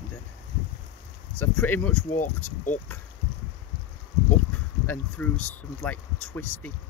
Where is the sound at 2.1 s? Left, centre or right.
Left.